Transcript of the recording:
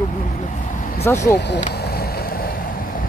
За жопу.